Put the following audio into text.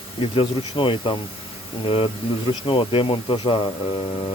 І для зручного демонтажа.